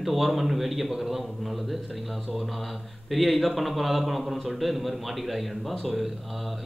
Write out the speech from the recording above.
ஓரமாக நின்னு வேடிக்கை பார்க்குறது தான் உங்களுக்கு நல்லது, சரிங்களா? ஸோ நான் பெரிய இதை பண்ண போகிறேன் அதை பண்ண போகிறேன்னு சொல்லிட்டு இந்த மாதிரி மாட்டிக்கிறாங்க நண்பா. ஸோ.